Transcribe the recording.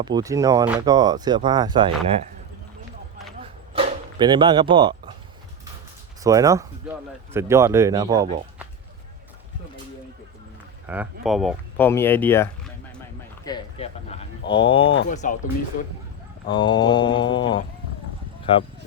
ปูที่นอนแล้วก็เสื้อผ้าใส่นะ เป็นไงบ้างครับพ่อ สวยเนาะ สุดยอดเลย สุดยอดเลยนะพ่อบอก เพิ่มไอเดียในจุดตรงนี้ ฮะพ่อบอกพ่อมีไอเดีย ไม่ไม่ไม่ไม่แก้ปัญหาไง อ๋อ กลัวเสาตรงนี้สุด อ๋อ ครับ